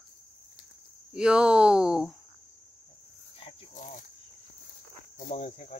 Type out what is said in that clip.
요. 잘 찍어. 조만간 생각.